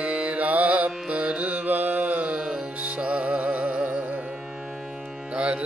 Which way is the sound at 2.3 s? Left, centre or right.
Centre.